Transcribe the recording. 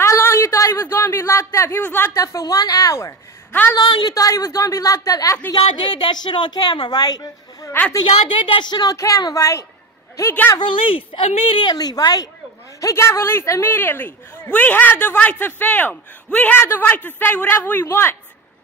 How long you thought he was going to be locked up? He was locked up for 1 hour. How long you thought he was going to be locked up after y'all did that shit on camera, right? After y'all did that shit on camera, right? He got released immediately, right? He got released immediately. We have the right to film. We have the right to say whatever we want.